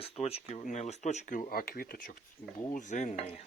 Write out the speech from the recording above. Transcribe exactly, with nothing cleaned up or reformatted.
Листочків, не листочків, а квіточок бузини.